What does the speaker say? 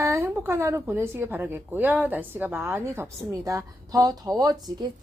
행복한 하루 보내시길 바라겠고요. 날씨가 많이 덥습니다. 더 더워지겠죠.